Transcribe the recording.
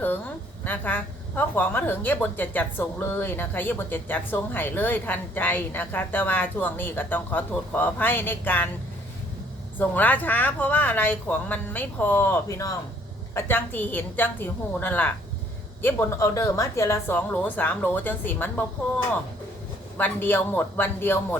ถึงนะคะพอของมาถึงเยบนจะจัดส่งเลยนะคะ เยบนจะจัดส่งให้เลยทันใจนะคะ แต่ว่าช่วงนี้ก็ต้องขอโทษขออภัยในการ ส่งล่าช้า เพราะว่าอะไรของมันไม่พอพี่น้องประจังที่เห็นจังที่หูนั่นล่ะ เยบนออเดอร์มาเทียละ2 โหล3 โหลจังสิมันบ่พอ วันเดียวหมด วันเดียวหมด